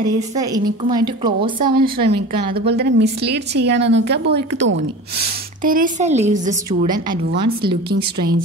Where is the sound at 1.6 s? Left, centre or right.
Right.